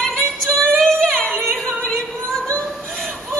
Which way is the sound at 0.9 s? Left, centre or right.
Centre.